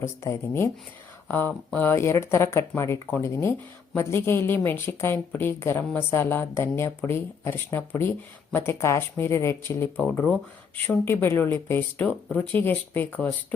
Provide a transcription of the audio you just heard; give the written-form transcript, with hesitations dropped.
ತೋರಿಸ್ತಾ ಇದ್ದೀನಿ. ಎರಡು ಥರ ಕಟ್ ಮಾಡಿ ಇಟ್ಕೊಂಡಿದ್ದೀನಿ. ಮೊದಲಿಗೆ ಇಲ್ಲಿ ಮೆಣಸಿನ್ಕಾಯಿನ ಪುಡಿ, ಗರಂ ಮಸಾಲ, ಧನಿಯಾ ಪುಡಿ, ಅರಿಶಿನ ಪುಡಿ ಮತ್ತು ಕಾಶ್ಮೀರಿ red chilli powder, ಶುಂಠಿ ಬೆಳ್ಳುಳ್ಳಿ ಪೇಸ್ಟು, ರುಚಿಗೆ ಎಷ್ಟು ಬೇಕೋ ಅಷ್ಟು.